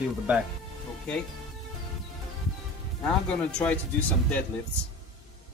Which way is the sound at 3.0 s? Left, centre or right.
Centre.